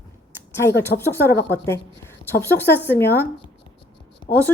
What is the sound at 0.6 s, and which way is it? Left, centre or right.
Speech, centre.